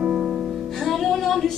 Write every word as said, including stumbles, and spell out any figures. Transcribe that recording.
I don't understand.